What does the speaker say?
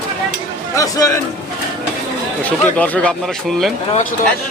তো সুপ্রিয় দর্শক, আপনারা শুনলেন।